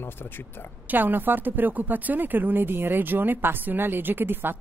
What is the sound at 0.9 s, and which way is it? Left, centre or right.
Speech, right.